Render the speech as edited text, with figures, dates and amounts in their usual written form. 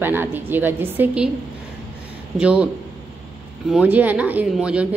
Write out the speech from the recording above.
पहना दीजिएगा, जिससे कि जो मोजे है ना, इन मोजों से।